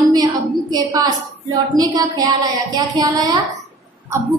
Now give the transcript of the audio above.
में अब्बू के पास लौटने का ख्याल आया। क्या ख्याल आया? अब्बू।